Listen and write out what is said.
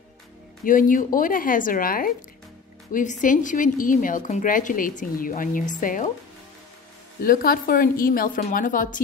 Your new order has arrived. We've sent you an email congratulating you on your sale. Look out for an email from one of our